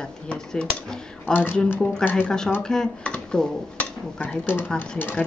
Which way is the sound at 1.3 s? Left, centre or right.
Left.